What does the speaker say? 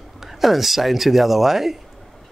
And then same thing the other way.